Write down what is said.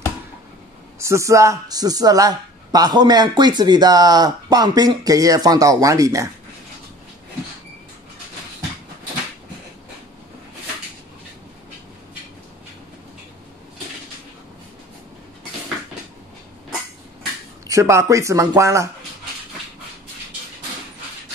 思思啊，思思，来，把后面柜子里的棒冰给爷爷放到碗里面。去把柜子门关了。